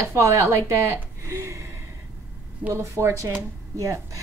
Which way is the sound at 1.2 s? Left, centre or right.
Right.